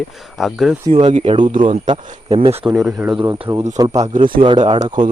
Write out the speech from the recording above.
Aggressive ಆಗಿ ಎಡವಿದ್ರು ಅಂತ MS ಧೋನಿಯವರು ಹೇಳಿದ್ರು ಅಂತ ಹೇಳ್ಬೋದು. ಸ್ವಲ್ಪ ಅಗ್ರೆಸಿವ್ ಆಡಕ್ಕೆ ಹೋದ್ರು.